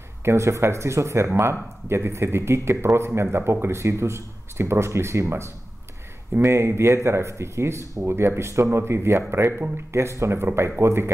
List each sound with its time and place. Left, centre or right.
0.2 s speech: right